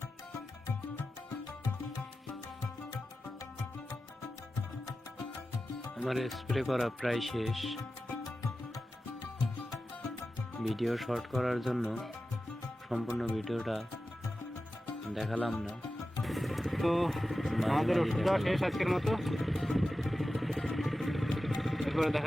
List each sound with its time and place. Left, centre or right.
6.0 s speech: centre
10.6 s speech: centre
13.1 s speech: centre
15.1 s speech: centre
16.2 s vehicle: centre
21.6 s music: centre